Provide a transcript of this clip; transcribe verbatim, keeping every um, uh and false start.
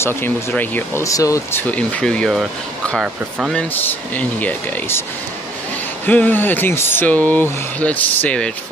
Octane booster right here also to improve your car performance. And yeah guys, I think so. Let's save it.